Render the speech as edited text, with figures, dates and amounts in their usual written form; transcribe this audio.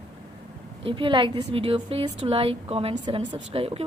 If you like this video, please to like, comment, share and subscribe. Okay.